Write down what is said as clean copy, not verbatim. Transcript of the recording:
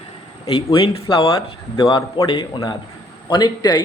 এই wind flower দেওয়ার পরে ওনার অনেকটাই।